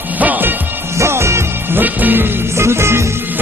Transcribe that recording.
Ha, ha, vrti, srci.